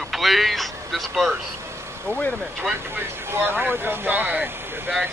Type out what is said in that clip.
Please disperse. Oh, wait a minute. Detroit Police Department at this time is asking.